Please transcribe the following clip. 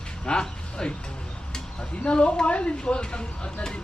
Ha? Ay. Atin na loko, ay, at